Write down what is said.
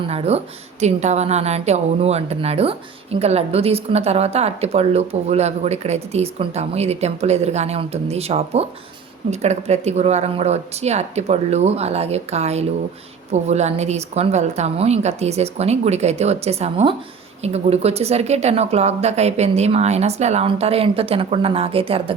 అన్నాడు. తింటావా నాన్న అంటే అవును అంటున్నాడు. ఇంకా లడ్డు తీసుకున్న తర్వాత అరటిపళ్ళు, పువ్వులు అవి కూడా ఇక్కడైతే తీసుకుంటాము. ఇది టెంపుల్ ఎదురుగానే ఉంటుంది షాపు. ఇక్కడ ప్రతి గురువారం కూడా వచ్చి అరటిపళ్ళు అలాగే కాయలు, పువ్వులు అన్నీ తీసుకొని వెళ్తాము. ఇంకా తీసేసుకొని గుడికి అయితే వచ్చేసాము. ఇంకా గుడికి వచ్చేసరికి 10 o'clock దాకా అయిపోయింది. మా ఆయన అసలు ఎలా ఉంటారో ఏంటో తినకుండా, నాకైతే అర్థం.